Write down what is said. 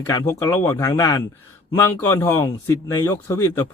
การพบกันระหว่างทางด้าน มังกรทองสิทธินายกทวีปตะ